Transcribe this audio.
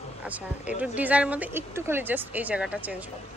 আচ্ছা, একটু ডিজাইনের মধ্যে একটু খালি জাস্ট এই জায়গাটা চেঞ্জ হবে।